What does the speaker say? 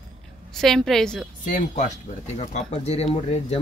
Same price. Same cost ಬರುತ್ತೆ. ಈಗ copper ಜರಿ ಅಂದ್ಬಿಟ್ಟು ರೇಟ್.